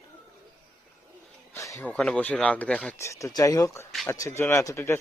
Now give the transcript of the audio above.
ওখানে বসে রাগ দেখাচ্ছে। তো যাই হোক, আজকের জন্য এতটুকু।